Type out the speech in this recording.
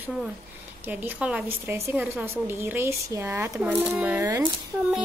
Semua. Jadi kalau habis tracing harus langsung di erase ya teman-teman.